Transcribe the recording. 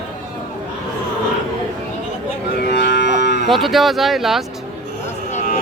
কত দেওয়া যায় লাস্ট?